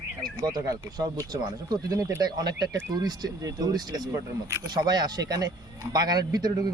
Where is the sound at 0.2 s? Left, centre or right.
Right.